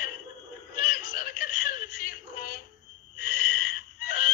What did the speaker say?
بالعكس أنا كنحل فيكم.